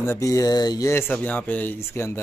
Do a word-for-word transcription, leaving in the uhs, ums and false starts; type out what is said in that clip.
नबी है, ये सब यहाँ पे इसके अंदर।